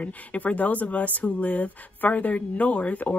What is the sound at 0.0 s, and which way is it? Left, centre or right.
Speech, left.